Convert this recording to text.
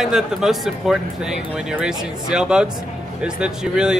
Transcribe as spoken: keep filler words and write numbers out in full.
That the most important thing when you're racing sailboats is that you really